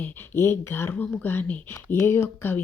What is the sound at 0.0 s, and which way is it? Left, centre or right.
Speech, left.